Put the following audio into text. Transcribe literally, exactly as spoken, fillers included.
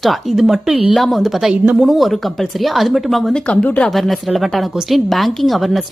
இது மட்டும் இல்லாமல் வந்து பார்த்தா இந்த மூணும் ஒரு கம்பல்சரியா. அது மட்டும் இல்லாமல் வந்து computer awareness ரெலவெண்டான question, banking awareness.